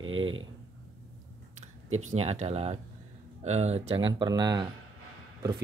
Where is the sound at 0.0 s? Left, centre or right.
Right.